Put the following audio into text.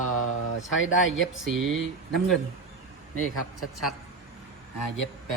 ใช้ได้เย็บสีน้ำเงิน นี่ครับชัดๆเย็บ